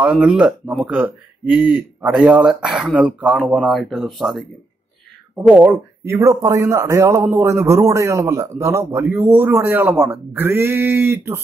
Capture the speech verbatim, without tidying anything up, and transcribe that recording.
ഭാഗങ്ങളിൽ നമുക്ക് ഈ അടയാളങ്ങൾ കാണുവാനായിട്ട് സാധിക്കും. അപ്പോൾ ഇവിടെ പറയുന്ന അടയാളം എന്ന് പറയുന്നത് വെറും അടയാളമല്ല. എന്താണ്? വലിയൊരു അടയാളമാണ്. ഗ്രേറ്റ്.